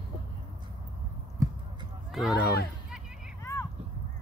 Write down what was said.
Good, Ellie.